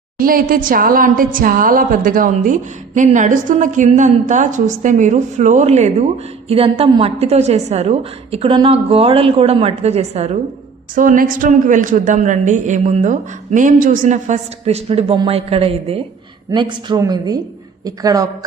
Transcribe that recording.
ఇల్లు అయితే చాలా అంటే చాలా పెద్దగా ఉంది. నేను నడుస్తున్న కిందంతా చూస్తే మీరు ఫ్లోర్ లేదు, ఇదంతా మట్టితో చేశారు. ఇక్కడున్న గోడలు కూడా మట్టితో చేశారు. సో నెక్స్ట్ రూమ్కి వెళ్ళి చూద్దాం రండి ఏముందో. మేము చూసిన ఫస్ట్ కృష్ణుడి బొమ్మ ఇక్కడ ఇదే. నెక్స్ట్ రూమ్ ఇది. ఇక్కడ ఒక్క